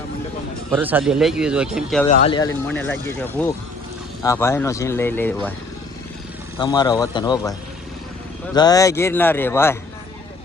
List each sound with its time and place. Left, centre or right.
0.7 s speech: centre
2.0 s speech: centre
6.6 s speech: centre
8.5 s speech: centre